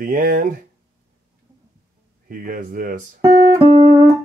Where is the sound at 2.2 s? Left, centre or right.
Right.